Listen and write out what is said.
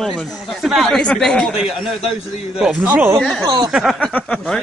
It's about this big. I know those of you that... What, from the floor? From the floor. Right.